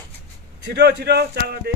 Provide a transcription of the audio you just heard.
छिटो छिटो चाल दे।